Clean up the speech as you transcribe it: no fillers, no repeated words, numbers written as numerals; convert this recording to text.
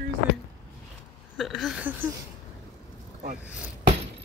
Come on.